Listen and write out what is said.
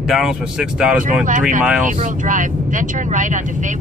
McDonald's for $6 going 3 miles. Drive, then turn right onto.